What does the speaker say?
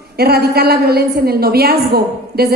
Erradicar la violencia en el noviazgo, desde